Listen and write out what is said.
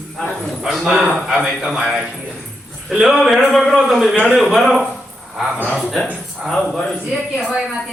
પણ અમે તમારા છીએ. લ્યો વેણ પકડો, તમે વેણે ઉભા રહો. હા. હે? હા, ઉભા રહીશું. જે કે હોય એમાં.